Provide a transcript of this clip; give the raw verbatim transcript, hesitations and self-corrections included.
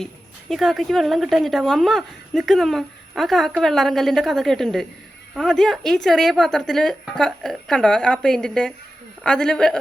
ഈ കാക്കയ്ക്ക് വെള്ളം കിട്ടാഞ്ഞിട്ടാവും. അമ്മ നിൽക്കുന്നമ്മ, ആ കാക്ക വെള്ളാരം കല്ലിന്റെ കഥ കേട്ടിട്ടുണ്ട്. ആദ്യം ഈ ചെറിയ പാത്രത്തിൽ കണ്ടോ ആ പെയിൻറ്റിന്റെ അതിൽ.